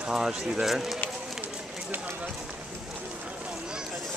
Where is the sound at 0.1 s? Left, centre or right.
Centre.